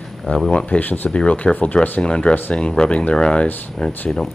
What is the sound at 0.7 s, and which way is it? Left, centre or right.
Speech, left.